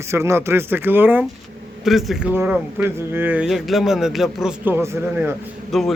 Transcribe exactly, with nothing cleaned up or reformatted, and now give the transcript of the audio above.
На триста кілограмів. триста кілограмів, в принципі, як для мене, для простого селянина, доволі.